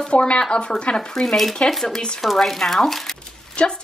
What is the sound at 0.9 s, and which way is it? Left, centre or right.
Speech, centre.